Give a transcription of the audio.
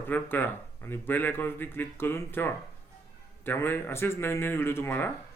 Subscribe करा आणि bell आयकॉनवरती click करून ठेवा, त्यामुळे असेच नवीन नवीन व्हिडिओ तुम्हाला.